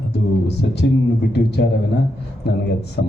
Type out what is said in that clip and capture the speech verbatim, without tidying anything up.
ಅದು ಸಚಿನ್ ಬಿಟ್ಟು ವಿಚಾರವೇನ ನನಗೆ ಅದು.